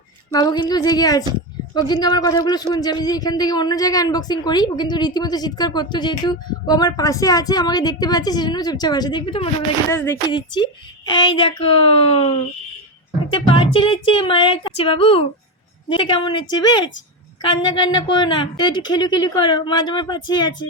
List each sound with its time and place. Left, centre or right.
0.3 s a woman's voice: centre